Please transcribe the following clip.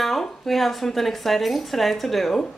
Now we have something exciting today to do.